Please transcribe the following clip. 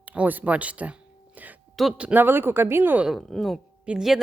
Ось, бачите. Тут на велику кабіну, ну, під'єднання.